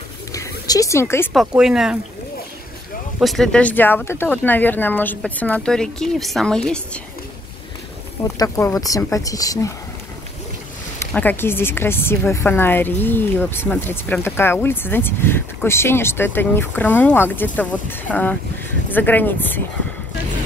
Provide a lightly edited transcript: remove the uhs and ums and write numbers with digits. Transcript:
Чистенько и спокойная после дождя. Вот это вот, наверное, может быть, санаторий Киев самый есть. Вот такой вот симпатичный. А какие здесь красивые фонари. Вы посмотрите, прям такая улица. Знаете, такое ощущение, что это не в Крыму, а где-то вот за границей.